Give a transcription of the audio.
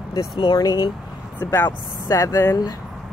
This morning, it's about 7.